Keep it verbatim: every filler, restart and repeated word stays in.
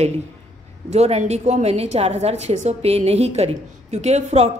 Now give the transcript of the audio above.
जो रंडी को मैंने चार हज़ार छः सौ पे नहीं करी क्योंकि फ्रॉड।